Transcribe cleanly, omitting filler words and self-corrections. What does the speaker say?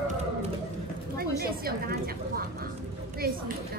那你内心有跟他讲话吗？内心有跟。